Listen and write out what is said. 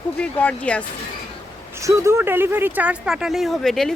খুবই গর্জিয়াস। শুধু delivery charge পাঠালেই হবে।